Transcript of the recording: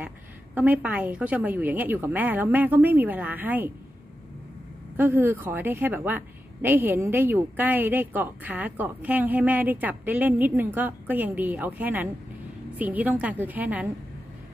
ก็ไม่ไปก็จะมาอยู่อย่างเงี้ยอยู่กับแม่แล้วแม่ก็ไม่มีเวลาให้ ก็คือขอได้แค่แบบว่าได้เห็นได้อยู่ใกล้ได้เกาะขาเกาะแข้งให้แม่ได้จับได้เล่นนิดนึงก็ยังดีเอาแค่นั้น สิ่งที่ต้องการคือแค่นั้น